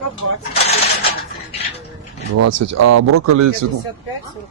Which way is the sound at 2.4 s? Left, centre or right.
Right.